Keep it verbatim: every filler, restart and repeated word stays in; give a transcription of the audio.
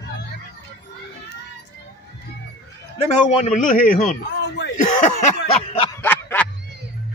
Let me hold one of them little head hunters. Always, always.